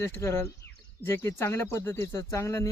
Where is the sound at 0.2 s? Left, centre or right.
Left.